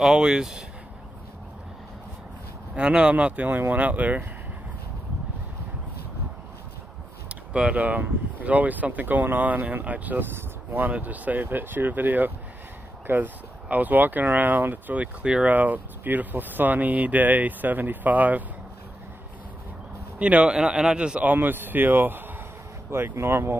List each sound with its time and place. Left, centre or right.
0.0 s a man's voice: centre
2.7 s speech: centre
3.4 s speech: right
7.2 s a sound: centre
7.7 s speech: right
20.2 s a man's voice: right
21.3 s a man's voice: right